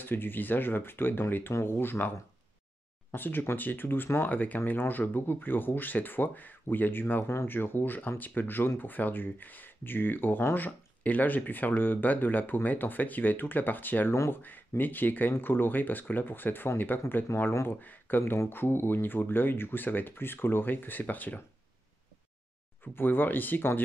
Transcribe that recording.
Du visage va plutôt être dans les tons rouge marron. Ensuite, je continue tout doucement avec un mélange beaucoup plus rouge cette fois, où il y a du marron, du rouge, un petit peu de jaune pour faire du orange. Et là, j'ai pu faire le bas de la pommette, en fait, qui va être toute la partie à l'ombre, mais qui est quand même colorée, parce que là, pour cette fois, on n'est pas complètement à l'ombre, comme dans le cou ou au niveau de l'œil. Du coup, ça va être plus coloré que ces parties-là. Vous pouvez voir ici qu'en